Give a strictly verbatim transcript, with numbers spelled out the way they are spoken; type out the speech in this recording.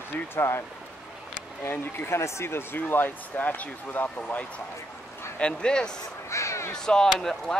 Zoo time. And you can kind of see the Zoolight statues without the lights on. And this you saw in the last.